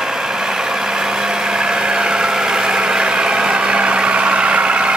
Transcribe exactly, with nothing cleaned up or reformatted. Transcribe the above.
(no speech)